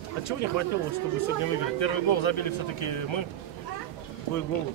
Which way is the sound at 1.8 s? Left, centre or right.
Left.